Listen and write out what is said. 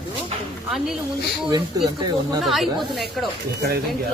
ఆ నీళ్ళు ముందుకు తీసుకుపోకుండా ఆగిపోతున్నాయి ఎక్కడో.